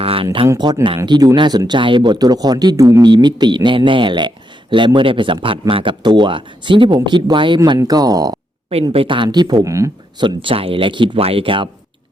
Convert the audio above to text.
ารทั้งพล็อตหนังที่ดูน่าสนใจบทตัวละครที่ดูมีมิติแน่ ๆ แหละ และเมื่อได้ไปสัมผัสมากับตัว สิ่งที่ผมคิดไว้มันก็เป็นไปตามที่ผมสนใจและคิดไว้ครับ